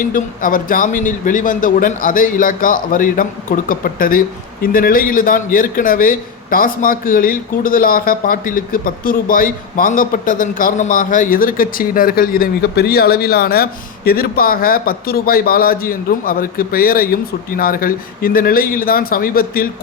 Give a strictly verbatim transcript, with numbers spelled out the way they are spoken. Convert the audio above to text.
மீண்டும் அவர் ஜாமீனில் வெளிவந்தவுடன் அதே இலாக்கா அவரிடம் கொடுக்கப்பட்டது. இந்த நிலையில்தான் ஏற்கனவே டாஸ்மாக்குகளில் கூடுதலாக பாட்டிலுக்கு பத்து ரூபாய் வாங்கப்பட்டதன் காரணமாக எதிர்க்கட்சியினர்கள் இதை மிகப்பெரிய அளவிலான எதிர்ப்பாக பத்து ரூபாய் பாலாஜி என்றும் அவருக்கு பெயரையும் சூட்டினார்கள். இந்த நிலையில்தான் சமீபத்தில்.